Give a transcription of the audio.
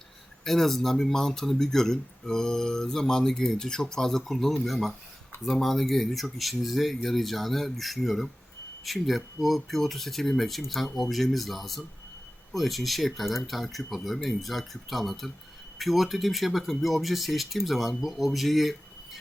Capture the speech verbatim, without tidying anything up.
En azından bir mantığını bir görün. Ee, zamanı gelince çok fazla kullanılmıyor ama zamanı gelince çok işinize yarayacağını düşünüyorum. Şimdi bu pivotu seçebilmek için bir tane objemiz lazım. Bunun için shape'lerden bir tane küp alıyorum. En güzel küpte anlatır. Pivot dediğim şey, bakın, bir obje seçtiğim zaman bu objeyi